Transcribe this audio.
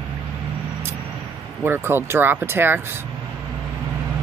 What are called drop attacks.